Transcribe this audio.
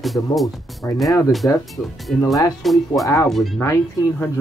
The most. Right now, the death in the last 24 hours, 1,900.